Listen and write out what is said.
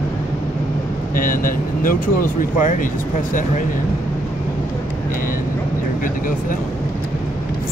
And no tools required, you just press that right in, and you're good to go for that one.